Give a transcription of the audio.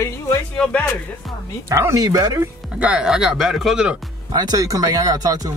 You wasting your battery. That's not me. I don't need battery. I got battery. Close it up. I didn't tell you to come back. I got to talk to him.